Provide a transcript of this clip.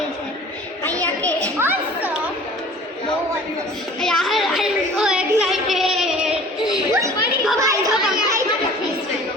અહીંયા કે યાર, I am so excited.